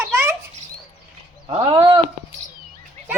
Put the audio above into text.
સરપંચ. હા.